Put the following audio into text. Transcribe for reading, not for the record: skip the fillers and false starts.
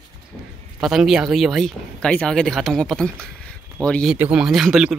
पतंग भी आ गई है भाई। गाइस आगे दिखाता हूँ मैं पतंग। और ये देखो मांझा बिल्कुल।